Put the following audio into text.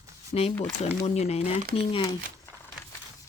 ในบทสวดมนต์อยู่ไหนนะ นี่ไง